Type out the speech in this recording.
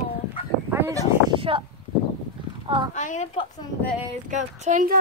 I need to shut up. I'm gonna put some of those. Go turn down.